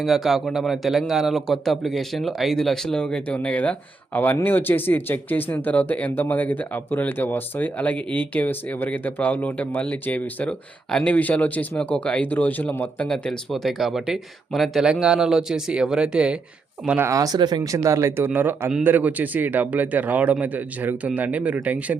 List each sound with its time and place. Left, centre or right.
0.0 s a man's voice: centre
13.1 s speech: centre
17.1 s speech: right
17.6 s a man's voice: right; by 21.9 s centre